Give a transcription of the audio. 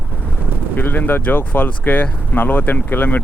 ಇಲ್ಲಿಂದ ಜೋಗ್ ಫಾಲ್ಸ್ಗೆ 48 ಕಿಲೋಮೀಟ್ರ್.